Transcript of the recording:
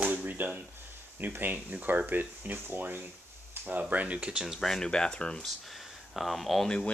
Fully redone, new paint, new carpet, new flooring, brand new kitchens, brand new bathrooms, all new windows.